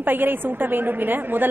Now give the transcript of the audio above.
பெயரை சூட்ட வேண்டும் என.